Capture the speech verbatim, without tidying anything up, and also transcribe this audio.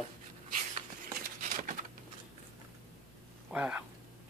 Wow.